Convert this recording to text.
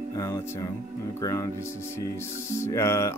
Let's see, ground, VCC.